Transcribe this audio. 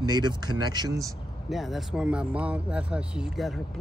Native connections? Yeah, that's where my mom, that's how she got her.